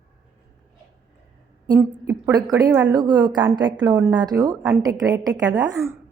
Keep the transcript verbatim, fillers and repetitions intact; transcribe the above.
In ఇప్పుడు కూడా వాళ్ళు కాంట్రాక్ట్లో ఉన్నారు అంటే గ్రేటే కదా.